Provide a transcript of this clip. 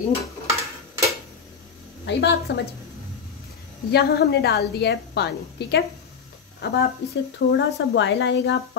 आई बात समझ। यहाँ हमने डाल दिया है पानी, ठीक है। अब आप इसे थोड़ा सा बॉयल आएगा।